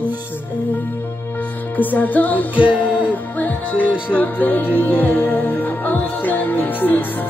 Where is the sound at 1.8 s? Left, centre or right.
Left.